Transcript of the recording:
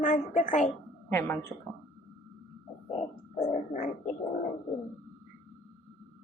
মাংস খাই। হ্যাঁ, মাংস খাও। মাংস।